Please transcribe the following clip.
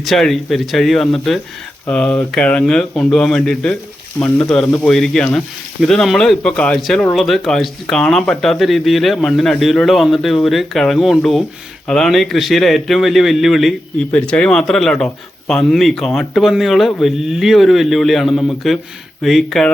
പെരിച്ചാഴി വന്നിട്ട് കിഴങ്ങ് കൊണ്ടുപോകാൻ വേണ്ടിയിട്ട് മണ്ണ് തുറന്ന് പോയിരിക്കുകയാണ്. ഇത് നമ്മൾ ഇപ്പോൾ കാഴ്ചയിലുള്ളത് കാണാൻ പറ്റാത്ത രീതിയിൽ മണ്ണിനടിയിലൂടെ വന്നിട്ട് ഇവർ കിഴങ്ങ് കൊണ്ടുപോകും. അതാണ് ഈ കൃഷിയിലെ ഏറ്റവും വലിയ വെല്ലുവിളി. ഈ പെരിച്ചാഴി മാത്രമല്ല കേട്ടോ, പന്നി, കാട്ടുപന്നികൾ വലിയൊരു വെല്ലുവിളിയാണ് നമുക്ക്. ഈ.